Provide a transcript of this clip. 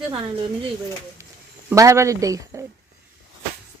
নিজেই বেরোবো। বাইরের বাড়ির খায়।